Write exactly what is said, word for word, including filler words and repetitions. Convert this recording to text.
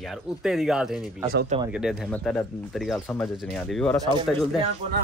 यार उत्ते दी गाल थी नहीं पई। असां उत्ते वन के दे दे, मैं तेरा तेरी गाल समझ च नहीं आंदी। व्यूअर असां उत्ते जुलदे।